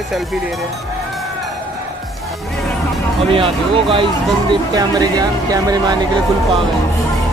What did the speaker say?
Selfie ले रहे हैं। अब यहाँ देखो गाइस, बंदे कैमरे में आने के लिए फुल पागल।